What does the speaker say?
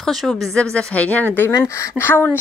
Cheveux بزاف بزاف هايلين. أنا دائما نحاول.